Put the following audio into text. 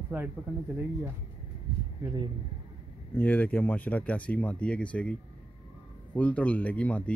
Flight पकड़ने चलेगी या ये देख लें। ये देखिए माशाल्लाह कैसी मादी है किसी की, फुल तड़ले की मादी।